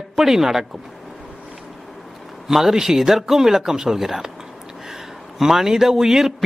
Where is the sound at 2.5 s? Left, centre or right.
Centre.